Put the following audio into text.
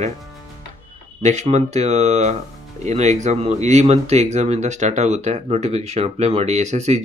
Next month ಏನೋ exam, ಈ month ಎಕ್ಸಾಮಿಂದ start ಆಗುತ್ತೆ. ನೋಟಿಫಿಕೇಷನ್ ಅಪ್ಲೈ ಮಾಡಿ. SSC.